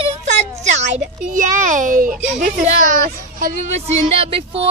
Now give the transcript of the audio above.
Sunshine. Yay! This is so. Have you ever seen that before?